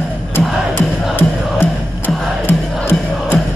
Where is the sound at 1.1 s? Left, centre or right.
Left.